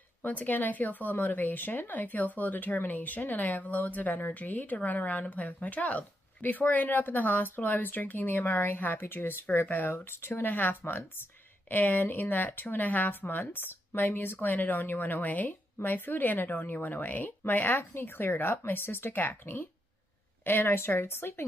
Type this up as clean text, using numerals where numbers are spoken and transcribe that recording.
Once again, I feel full of motivation, I feel full of determination, and I have loads of energy to run around and play with my child. Before I ended up in the hospital, I was drinking the Amare Happy Juice for about 2.5 months. And in that 2.5 months, my musical anhedonia went away, my food anhedonia went away, my acne cleared up, my cystic acne, and I started sleeping.